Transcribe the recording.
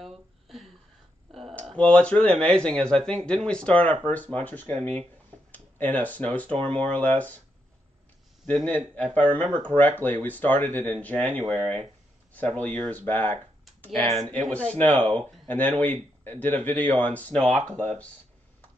Well, what's really amazing is I think, didn't we start our first Matryoshka and Me in a snowstorm, more or less? Didn't it? If I remember correctly, we started it in January several years back. Yes, and it was snow, and then we did a video on snowpocalypse.